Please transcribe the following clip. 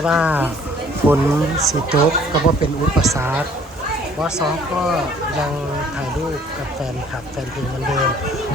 ว่าฝนสิตกก็บ่เป็นอุปสรรค บอสซอก็ยังถ่ายรูปกับแฟนคลับแฟนเพลงเหมือนเดิม